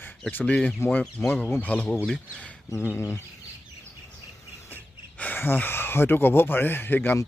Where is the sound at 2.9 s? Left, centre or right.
Left.